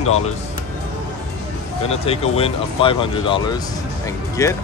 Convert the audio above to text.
Dollars. Gonna take a win of $500 and get